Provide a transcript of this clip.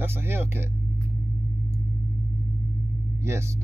That's a Hellcat. Yes.